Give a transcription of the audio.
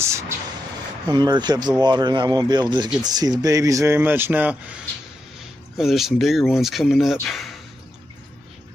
I'll murk up the water and I won't be able to get to see the babies very much now. Oh, there's some bigger ones coming up.